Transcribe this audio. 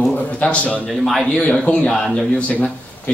production，又要買料，又要工人，又要剩咧。其